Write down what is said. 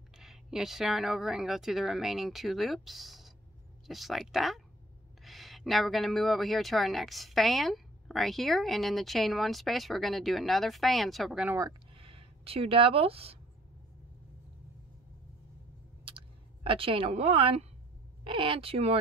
You just yarn over and go through the remaining 2 loops, just like that. Now we're going to move over here to our next fan right here, and in the chain 1 space we're going to do another fan. So we're going to work 2 doubles, a chain of 1, and 2 more.